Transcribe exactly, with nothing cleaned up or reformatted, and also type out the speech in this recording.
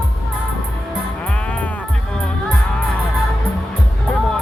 อ่าพี่โมดอ่า พี่โมด